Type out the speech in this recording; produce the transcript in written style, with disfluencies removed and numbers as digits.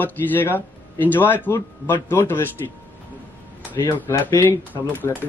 मत कीजिएगा। Enjoy food but don't waste it. Clapping, सब लोग क्लैपिंग।